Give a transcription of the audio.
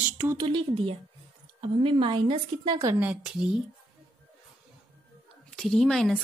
2 तो लिख दिया, अब हमें माइनस कितना करना है, 3, 3 माइनस।